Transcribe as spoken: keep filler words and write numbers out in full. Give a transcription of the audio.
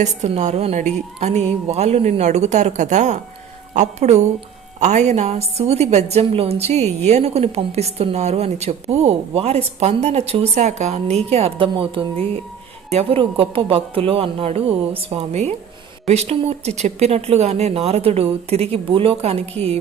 చేస్తున్నారు అని అడిగి అని వాళ్ళు నిన్ను అడుగుతారు కదా. అప్పుడు ఆయన సూది బెజ్జంలోంచి ఏనుగుని పంపిస్తున్నారు అని చెప్పు. వారి స్పందన చూశాక నీకే అర్థమవుతుంది ఎవరు గొప్ప భక్తులో అన్నాడు స్వామి. విష్ణుమూర్తి చెప్పినట్లుగానే నారదుడు తిరిగి భూలోకానికి.